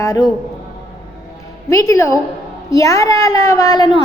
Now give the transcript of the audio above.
వీటిలో యారాల వాళ్ళను.